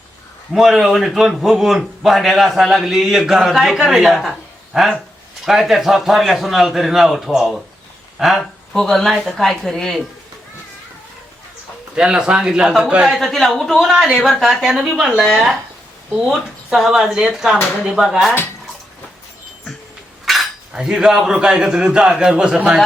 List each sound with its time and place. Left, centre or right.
0.5 s a man's voice: centre
8.7 s speech: centre
11.9 s a man's voice: centre
13.1 s a man's voice: centre
20.3 s cutlery: centre
20.7 s a man's voice: centre